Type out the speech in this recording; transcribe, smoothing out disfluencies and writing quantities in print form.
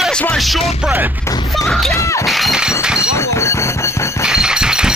That's my shortbread! Fuck yeah!